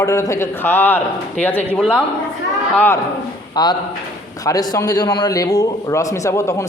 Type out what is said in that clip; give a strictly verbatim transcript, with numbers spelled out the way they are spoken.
ওয়াটারে থাকে ক্ষার, ঠিক আছে? কি বললাম? ক্ষার। আর ক্ষারের সঙ্গে যখন আমরা লেবু রস মিশাবো, তখন।